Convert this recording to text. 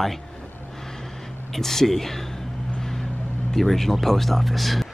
And see the original post office.